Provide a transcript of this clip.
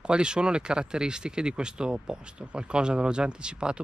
Quali sono le caratteristiche di questo posto? Qualcosa ve l'ho già anticipato.